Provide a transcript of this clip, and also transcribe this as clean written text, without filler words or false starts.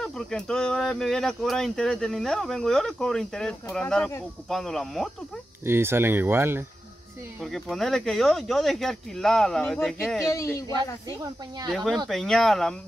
Porque entonces ahora me viene a cobrar interés de dinero, vengo yo le cobro interés por andar ocupando la moto, pues. Y salen iguales. Sí. Porque ponerle que yo dejé alquilarla, mejor que queden igual así. Dejo empeñada.